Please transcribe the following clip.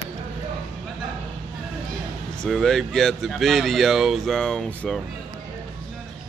So they've got the videos on, so.